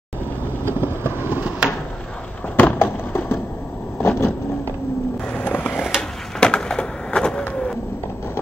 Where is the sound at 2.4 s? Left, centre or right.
Left.